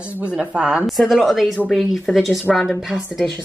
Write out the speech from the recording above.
I just wasn't a fan. So a lot of these will be for the just random pasta dishes.